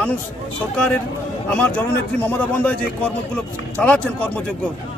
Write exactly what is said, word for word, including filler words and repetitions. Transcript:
মানুষ সরকারের, আমার জননেত্রী মমতা বন্দ্যোপাধ্যায় যে কর্মগুলো চালাচ্ছেন কর্মযোগ্য।